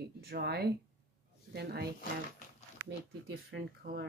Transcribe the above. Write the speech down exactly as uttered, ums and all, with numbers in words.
Dry, then I have make the different color.